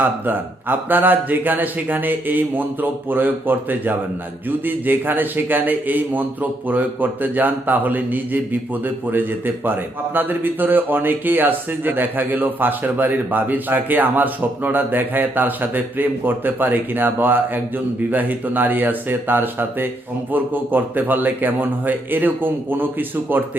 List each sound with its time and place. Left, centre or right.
0.0 s speech: right
10.2 s speech: right